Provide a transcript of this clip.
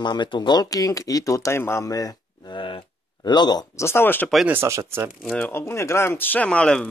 Mamy tu Gold King i tutaj mamy logo. Zostało jeszcze po jednej saszetce. Ogólnie grałem trzema, ale